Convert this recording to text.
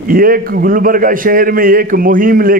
एक गुलबर्गा शहर में एक मुहिम ले।